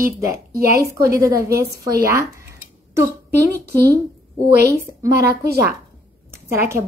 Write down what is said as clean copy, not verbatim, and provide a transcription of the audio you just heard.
E a escolhida da vez foi a Tupiniquim Ways Maracujá. Será que é